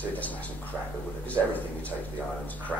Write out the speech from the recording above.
It doesn't hasn't cracked the wood, because everything you take to the island's cracked.